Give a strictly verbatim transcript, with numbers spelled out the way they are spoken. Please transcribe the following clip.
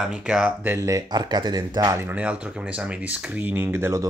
Delle arcate dentali, non è altro che un esame di screening dell'odontoiatra.